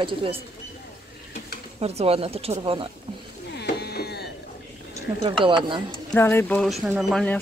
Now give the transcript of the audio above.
Słuchajcie, tu jest bardzo ładne, te czerwone. Naprawdę ładne. Dalej, bo już mnie normalnie.